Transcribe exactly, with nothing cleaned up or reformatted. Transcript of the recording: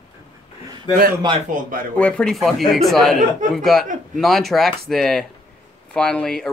That's not my fault, by the way. We're pretty fucking excited. We've got nine tracks there. Finally.